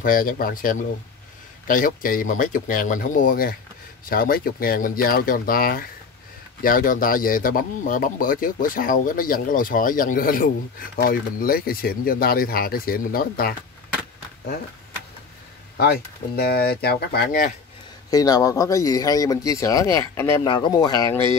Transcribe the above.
Khoe cho các bạn xem luôn. Cây hút chì mà mấy chục ngàn mình không mua nha, sợ mấy chục ngàn mình giao cho người ta, giao cho người ta về người ta bấm mà bấm bữa trước bữa sau cái nó văng cái lò xo văng ra luôn. Thôi mình lấy cây xịn cho người ta đi, thà cây xịn mình nói người ta. Đó. Thôi mình chào các bạn nha. Khi nào mà có cái gì hay mình chia sẻ nha. Anh em nào có mua hàng thì.